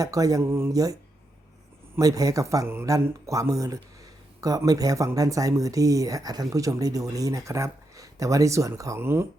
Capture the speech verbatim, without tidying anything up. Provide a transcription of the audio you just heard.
ก็ยังเยอะ ไม่แพ้กับฝั่งด้านขวามือ ก็ไม่แพ้ฝั่งด้านซ้ายมือที่ท่านผู้ชมได้ดูนี้นะครับ แต่ว่าในส่วนของ